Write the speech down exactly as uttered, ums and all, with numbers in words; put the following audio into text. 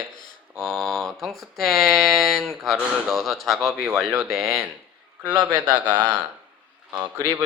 어, 텅스텐 가루를 넣어서 작업이 완료된 클럽에다가 어, 그립을